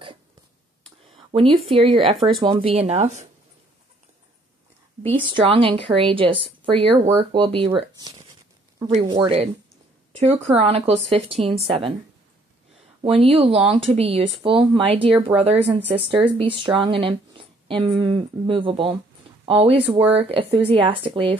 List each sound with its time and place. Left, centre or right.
0.8 s a sound: right
1.7 s speech: right
5.4 s speech: right
8.8 s speech: centre
13.0 s speech: right